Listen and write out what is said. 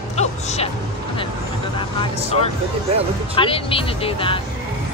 Oh, shit. I didn't want to go that high to start. Look at that, look at you. I didn't mean to do that.